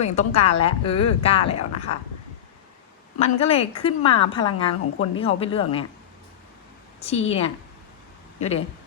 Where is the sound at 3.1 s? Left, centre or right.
Centre.